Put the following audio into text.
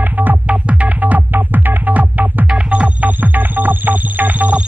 (no speech)